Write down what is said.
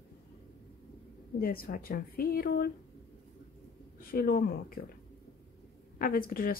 Desfacem firul și luăm ochiul. Aveți grijă.